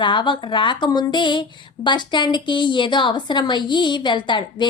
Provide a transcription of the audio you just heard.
రాకముందే బస్టాండ్కి ఏదో అవసరమయ్యి వెళ్తాడు.